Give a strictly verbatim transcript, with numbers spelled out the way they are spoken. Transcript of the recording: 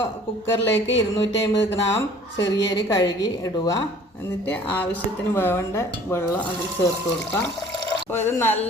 കുക്കറിലേക്ക് ഇരുന്നൂറ്റി അമ്പത് ഗ്രാം ചെറിയ അരി കഴുകി ഇടുക. എന്നിട്ട് ആവശ്യത്തിന് വേവേണ്ട വെള്ളം അതിൽ ചേർത്ത് കൊടുക്കുക. അപ്പോൾ ഇത് നല്ല.